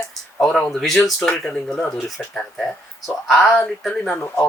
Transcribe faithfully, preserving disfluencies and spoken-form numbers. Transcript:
ಅವರ ಒಂದು visual story ಟೆಲ್ಲಿಂಗಲ್ಲೂ ಅದು ರಿಫ್ಲೆಕ್ಟ್ ಆಗುತ್ತೆ. ಸೊ ಆ ನಿಟ್ಟಲ್ಲಿ ನಾನು.